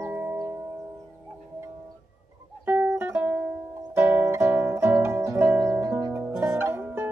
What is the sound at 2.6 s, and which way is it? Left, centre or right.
Music, right.